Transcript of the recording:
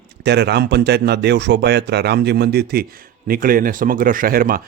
ત્યારે રામ પંચાયતના દેવ શોભાયાત્રા રામજી મંદિરથી નીકળી અને સમગ્ર શહેરમાં.